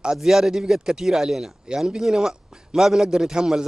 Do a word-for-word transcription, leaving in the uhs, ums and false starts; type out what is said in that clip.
الزيادة دي بقت كثيرة علينا، يعني بقينا ما, ما بنقدر نتحمل.